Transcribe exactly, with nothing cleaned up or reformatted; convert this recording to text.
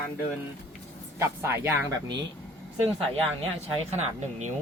การเดิน กับสายยางแบบนี้ ซึ่งสายยางเนี้ยใช้ขนาด หนึ่ง นิ้ว